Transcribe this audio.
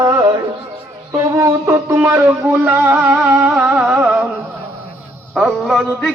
তবু তো তোমার গোলাম। আল্লাহ যদি।